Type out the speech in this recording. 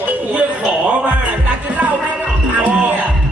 เยี่ยขอมา เวลากินเหล้าแม่งออกตังค์เนี่ย